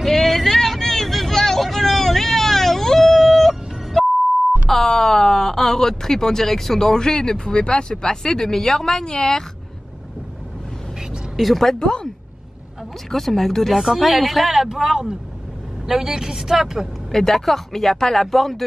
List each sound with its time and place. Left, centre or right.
0.0 s vehicle: centre
4.6 s speech: centre
11.0 s vehicle: centre
11.8 s speech: left
13.1 s a woman's voice: centre
17.1 s speech: centre